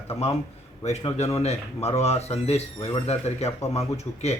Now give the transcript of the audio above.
તમામ વૈષ્ણવજનોને મારો આ સંદેશ વહીવટદાર તરીકે આપવા માગું છું કે.